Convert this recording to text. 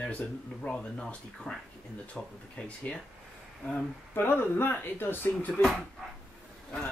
There's a rather nasty crack in the top of the case here. But other than that, it does seem to be